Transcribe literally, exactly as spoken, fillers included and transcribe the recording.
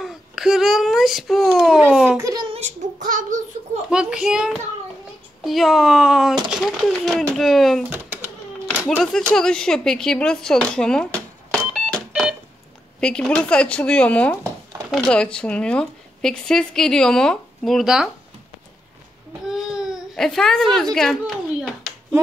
Kırılmış bu. Burası kırılmış, bu kablosu kopmuş. Bakayım. Ya çok üzüldüm. Burası çalışıyor peki. Burası çalışıyor mu? Peki burası açılıyor mu? O da açılmıyor. Peki ses geliyor mu buradan? Hmm. Efendim Rüzgar? Sadece bu oluyor.